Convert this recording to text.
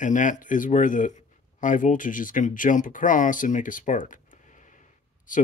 And that is where the high voltage is going to jump across and make a spark. So